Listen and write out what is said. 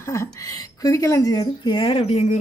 குதிக்கலாம் செய்யாது. பேர் அப்படி எங்கள்.